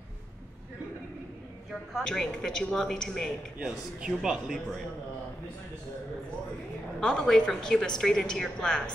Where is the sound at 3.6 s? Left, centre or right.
Centre.